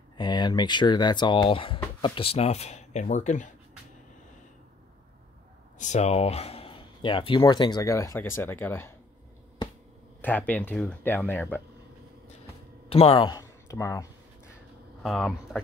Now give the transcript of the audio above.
and make sure that's all up to snuff and working. So yeah, a few more things I gotta, like I said, I gotta tap into down there, but tomorrow. I